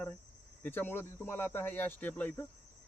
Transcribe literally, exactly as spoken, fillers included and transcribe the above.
आहे. त्याच्यामुळं ते तुम्हाला आता या स्टेपला इथं.